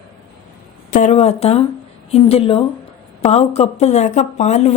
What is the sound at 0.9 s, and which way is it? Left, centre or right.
Speech, left.